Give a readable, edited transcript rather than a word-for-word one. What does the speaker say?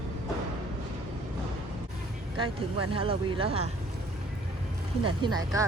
ใกล้ถึงวันฮาโลวีนแล้วค่ะ ที่ไหนที่ไหนก็